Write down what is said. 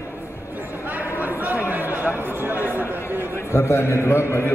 Татами 2, победу.